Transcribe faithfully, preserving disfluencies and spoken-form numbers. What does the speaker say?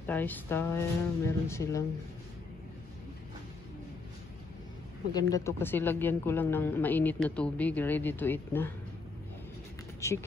Thai style, meron silang maganda to kasi lagyan ko lang ng mainit na tubig, ready to eat na. Chicken.